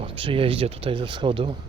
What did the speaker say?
Przyjeździe tutaj ze wschodu.